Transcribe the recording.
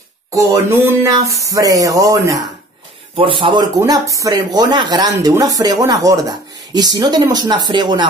Con una fregona. Por favor, con una fregona grande, una fregona gorda. Y si no tenemos una fregona